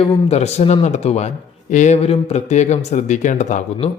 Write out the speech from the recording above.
ദർശനം നടത്തുവാൻ ഏവരും പ്രത്യേകം ശ്രദ്ധിക്കേണ്ടതാകുന്നു.